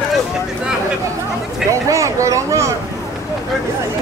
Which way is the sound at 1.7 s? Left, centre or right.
Right.